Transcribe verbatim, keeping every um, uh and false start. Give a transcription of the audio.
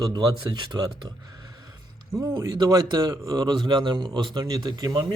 двадцять четвертого. Ну і давайте розглянемо основні такі моменти.